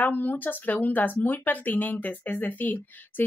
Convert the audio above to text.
Muchas preguntas muy pertinentes, es decir, si